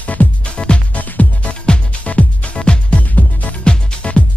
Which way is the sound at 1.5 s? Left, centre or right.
Left.